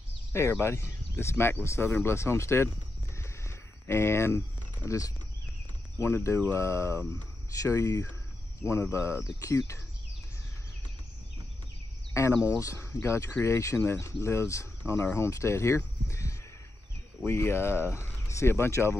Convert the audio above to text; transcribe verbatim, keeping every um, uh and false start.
Hey everybody, this is Mac with Southern Blessed Homestead, and I just wanted to um, show you one of uh, the cute animals, God's creation, that lives on our homestead here. We uh, see a bunch of them.